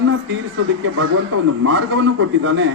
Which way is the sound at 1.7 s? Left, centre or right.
Right.